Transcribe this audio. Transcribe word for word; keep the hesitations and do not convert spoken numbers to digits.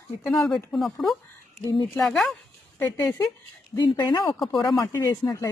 విత్తనాలు పెట్టుకున్నప్పుడు దీన్ని ఇట్లాగా పెట్టేసి దీనిపైన ఒక పొర మట్టి వేసినట్లయితే.